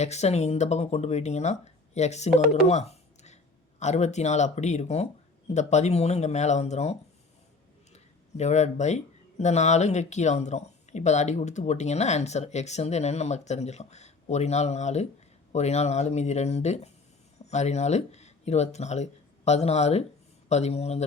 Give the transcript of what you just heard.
எக்ஸை நீங்கள் இந்த பக்கம் கொண்டு போயிட்டீங்கன்னா எக்ஸ் இங்கே வந்துடுமா? 64 அப்படி இருக்கும். இந்த 13 இங்கே மேலே வந்துடும். டிவைடட் பை இந்த 4 இங்கே கீழே வந்துடும். இப்போ அதை அடி கொடுத்து போட்டிங்கன்னா ஆன்சர் எக்ஸ் வந்து என்னென்னு நமக்கு தெரிஞ்சிடும். ஒரு நாள் 4, ஒரு நாள் 4, மீதி 2, 6 4 24, 16 13. இந்த.